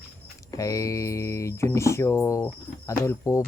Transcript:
Kay Junicio Adolfo.